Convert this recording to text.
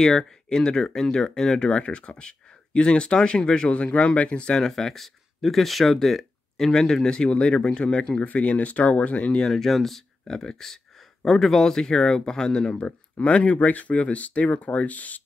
Here in a director's cut. Using astonishing visuals and groundbreaking sound effects, Lucas showed the inventiveness he would later bring to American Graffiti and his Star Wars and Indiana Jones epics. Robert Duvall is the hero behind the number, a man who breaks free of his state-required